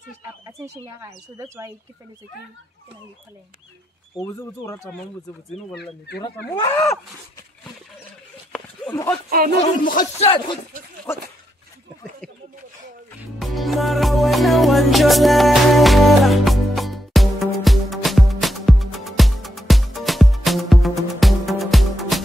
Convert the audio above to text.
Attention ya gae, so that's why ke feletse ke na le call. O botse botse o rata mang botse botse, no bolela nnete. O rata mang? Mara wena wa njolela.